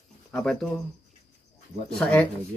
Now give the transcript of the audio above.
Apa itu? Buat